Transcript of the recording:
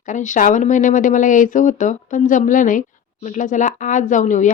कारण श्रावण महिन्यामध्ये मला यायचं होतं पण जमलं नाही. म्हटलं चला आज जाऊन येऊया.